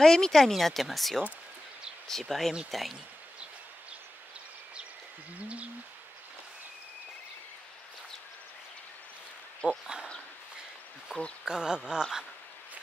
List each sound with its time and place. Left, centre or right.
0.0 s speech: centre
5.4 s bird: right
9.7 s speech: centre
11.1 s speech: centre